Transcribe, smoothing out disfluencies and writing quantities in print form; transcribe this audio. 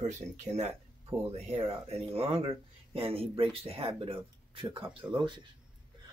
Person cannot pull the hair out any longer, and he breaks the habit of trichoptilosis.